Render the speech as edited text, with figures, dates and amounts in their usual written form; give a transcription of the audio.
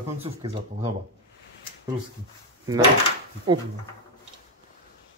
Końcówkę złapał, zobacz. Ruski. No. Kurwa.